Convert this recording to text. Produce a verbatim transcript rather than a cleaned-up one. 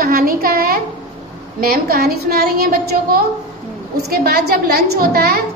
कहानी का है, मैम कहानी सुना रही हैं बच्चों को। उसके बाद जब लंच होता है।